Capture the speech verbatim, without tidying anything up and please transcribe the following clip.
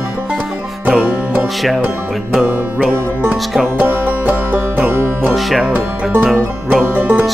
No more shouting when the roll is called. No more shouting when the roll is